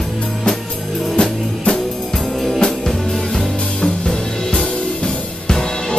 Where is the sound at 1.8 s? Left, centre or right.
Centre.